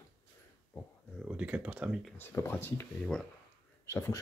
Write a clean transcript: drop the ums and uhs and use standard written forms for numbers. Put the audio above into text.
Bon, au décapeur thermique, c'est pas pratique, mais voilà. Ça fonctionne.